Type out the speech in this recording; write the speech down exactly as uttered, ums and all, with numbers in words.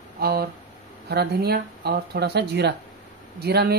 और हरा धनिया और थोड़ा सा जीरा। जीरा में।